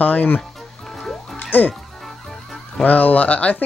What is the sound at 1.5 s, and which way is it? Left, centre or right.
Speech, left.